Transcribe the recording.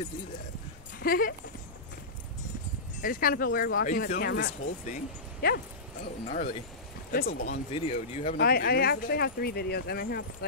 Do that. I just kind of feel weird walking with the camera. Are you filming this whole thing? Yeah. Oh, gnarly. That's a long video. Do you have enough memory for that? I actually have 3 videos, and I have